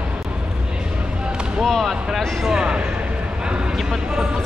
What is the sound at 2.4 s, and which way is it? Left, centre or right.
Speech, centre.